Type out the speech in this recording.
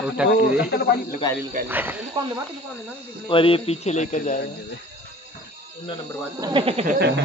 और ये पीछे लेकर जा रहे हैं।